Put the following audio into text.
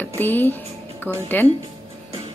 Golden.